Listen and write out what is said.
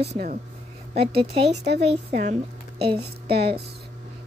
Snow, but the taste of a thumb is the.